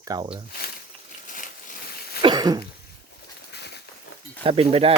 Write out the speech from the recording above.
เก่าแล้ว ถ้าเป็นไปได้